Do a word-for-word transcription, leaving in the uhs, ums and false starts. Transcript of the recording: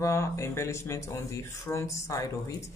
Embellishment on the front side of it.